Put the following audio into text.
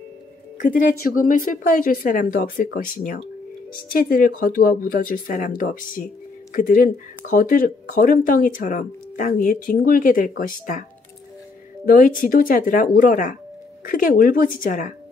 그들의 죽음을 슬퍼해 줄 사람도 없을 것이며 시체들을 거두어 묻어줄 사람도 없이 그들은 거름덩이처럼 땅 위에 뒹굴게 될 것이다. 너희 지도자들아, 울어라. 크게 울부짖어라.